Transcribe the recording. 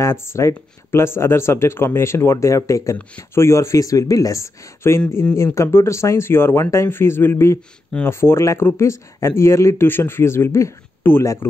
Maths, right, plus other subjects combination what they have taken. So your fees will be less. So in computer science, your one-time fees will be 4 lakh rupees and yearly tuition fees will be 2 lakh rupees.